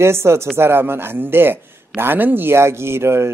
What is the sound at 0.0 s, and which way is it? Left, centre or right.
Speech, right.